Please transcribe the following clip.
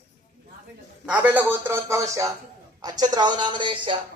నాబెళ్ళ గోత్రోద్భవస్య Achyuta Rao నామధేయస్య.